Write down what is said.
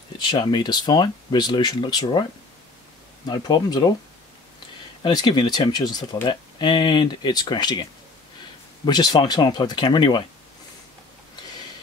It's showing me just fine. Resolution looks alright. No problems at all. And it's giving the temperatures and stuff like that. And it's crashed again, which is fine because I unplug the camera anyway.